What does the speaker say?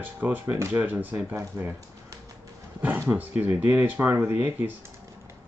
Goldschmidt and Judge in the same pack there. Excuse me. D&H Martin with the Yankees.